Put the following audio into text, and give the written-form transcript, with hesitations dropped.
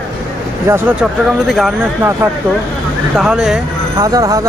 যে আসলে চট্টগ্রাম যদি গার্মেন্টস না থাকতো তাহলে হাজার হাজার।